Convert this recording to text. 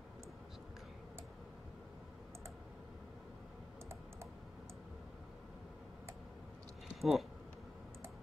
Huh.